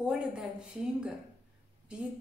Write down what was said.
Hole dein Finger.